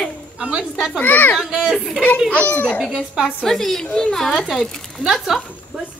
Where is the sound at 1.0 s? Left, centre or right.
Left.